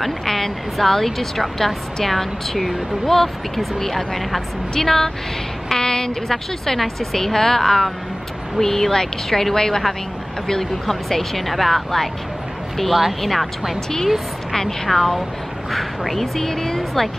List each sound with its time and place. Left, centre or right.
0.0 s a woman's voice: centre
5.7 s a woman's voice: left
6.2 s speech: centre
13.2 s a woman's voice: centre
14.9 s a woman's voice: centre